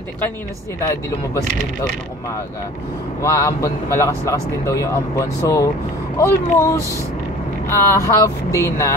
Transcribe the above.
Kanina si Daddy lumabas din daw ng umaga. Umaambon, malakas-lakas din daw yung ambon. So, almost half day na.